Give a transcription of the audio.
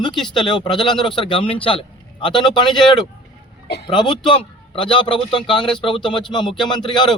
ఎందుకు ఇస్తలేవు? ప్రజలందరూ ఒకసారి గమనించాలి. అతను పని చేయడు. ప్రభుత్వం, ప్రజాప్రభుత్వం, కాంగ్రెస్ ప్రభుత్వం వచ్చి మా ముఖ్యమంత్రి గారు.